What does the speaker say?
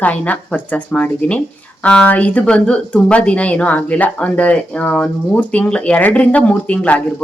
ಕಾಯಿನ ಪರ್ಚೇಸ್ ಮಾಡಿದ್ದೀನಿ. ಇದು ಬಂದು ತುಂಬಾ ದಿನ ಏನೋ ಆಗ್ಲಿಲ್ಲ, ಒಂದ್ 3 ತಿಂಗಳು, 2ರಿಂದ 3 ತಿಂಗಳಾಗಿರ್ಬೋದು.